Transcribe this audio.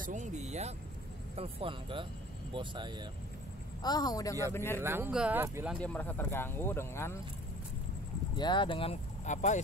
Langsung dia telepon ke bos saya. Oh, udah nggak bener juga. Dia bilang dia merasa terganggu dengan apa.